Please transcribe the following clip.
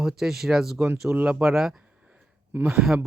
হচ্ছে সিরাজগঞ্জ উল্লাপাড়া।